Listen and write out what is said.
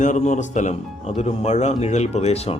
എന്ന് പറഞ്ഞ സ്ഥലം അതൊരു മഴ നിഴൽ പ്രദേശമാണ്.